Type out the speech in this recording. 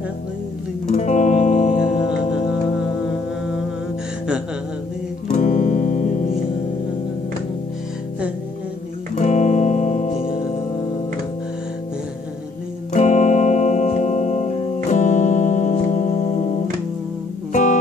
Hallelujah. Hallelujah. Hallelujah. Hallelujah.